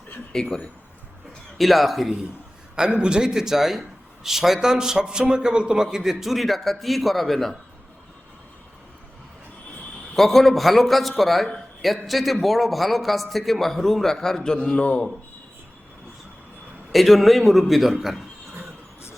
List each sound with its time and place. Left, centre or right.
0.3 s a man's voice: centre
1.5 s a man's voice: centre
2.7 s a man's voice: centre
10.2 s a man's voice: centre; by 15.0 s left
16.9 s a man's voice: centre